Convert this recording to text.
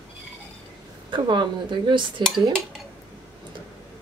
Kıvamını da göstereyim.